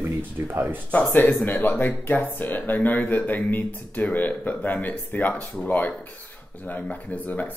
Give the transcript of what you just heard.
We need to do posts. That's it, isn't it? Like, they get it, they know that they need to do it, but then it's the actual, like, I don't know, mechanism,